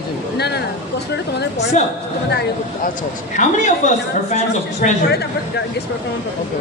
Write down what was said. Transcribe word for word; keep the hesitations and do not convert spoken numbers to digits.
না না না কসপ্লেটা তোমাদের পরে So, তোমাদের আগে করতে হবে। আচ্ছা আচ্ছা। How many of us are fans of Treasure? পরে তারপর guest performance.